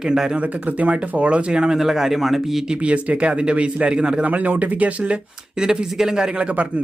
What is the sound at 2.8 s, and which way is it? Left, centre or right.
Speech, right.